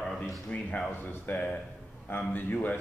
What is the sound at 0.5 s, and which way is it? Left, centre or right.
A man's voice, left.